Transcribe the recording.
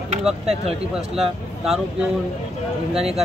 तुम्ही बघताय 31ला दारू पिऊन धिंगाणे.